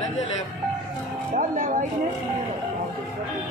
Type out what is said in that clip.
Left.